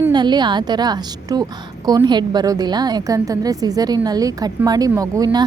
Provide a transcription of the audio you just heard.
ನಲ್ಲಿ ಆ ಥರ ಅಷ್ಟು ಕೋನ್ ಹೆಡ್ ಬರೋದಿಲ್ಲ. ಯಾಕಂತಂದರೆ ಸಿಸರಿನಲ್ಲಿ ಕಟ್ ಮಾಡಿ ಮಗುವಿನ.